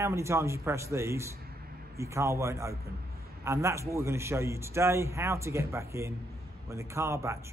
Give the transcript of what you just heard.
How many times you press these, your car won't open. And that's what we're going to show you today, how to get back in when the car battery.